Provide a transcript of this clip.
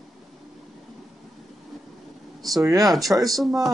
So yeah, try some